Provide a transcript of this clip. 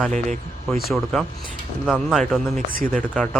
മസാലയിലേക്ക് ഒഴിച്ചു കൊടുക്കാം. ഇത് നന്നായിട്ടൊന്ന് മിക്സ് ചെയ്തെടുക്കാം കേട്ടോ.